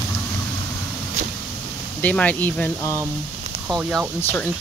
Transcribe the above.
They might even call you out in certain